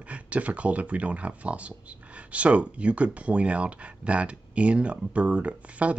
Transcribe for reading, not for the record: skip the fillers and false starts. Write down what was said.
Difficult if we don't have fossils. So you could point out that in bird feathers,